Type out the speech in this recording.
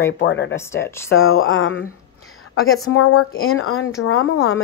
Great border to stitch. So I'll get some more work in on DramaLlama